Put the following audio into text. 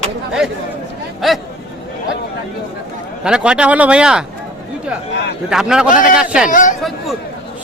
তাহলে কয়টা হলো ভাইয়া? দুইটা। আপনারা কোথা থেকে আসছেন?